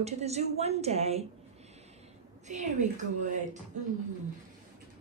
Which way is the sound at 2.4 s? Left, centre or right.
Right.